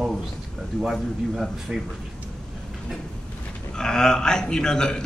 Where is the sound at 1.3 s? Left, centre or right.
Centre.